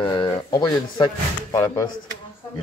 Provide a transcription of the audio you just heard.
Envoyer le sac par la poste.